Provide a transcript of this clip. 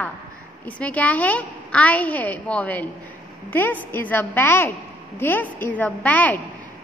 इसमें क्या है? आई है vowel. This is a bat. This is a bat.